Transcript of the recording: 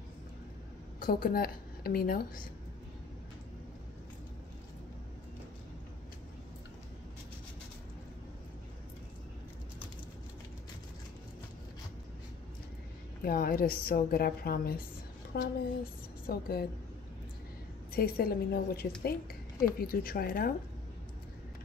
Coconut aminos. Y'all, it is so good, I promise. Promise, so good. Taste it, let me know what you think if you do try it out.